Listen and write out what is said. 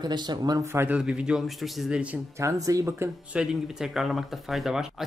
Arkadaşlar, umarım faydalı bir video olmuştur sizler için. Kendinize iyi bakın. Söylediğim gibi tekrarlamakta fayda var.